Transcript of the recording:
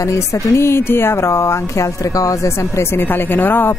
Negli Stati Uniti, avrò anche altre cose sempre sia in Italia che in Europa.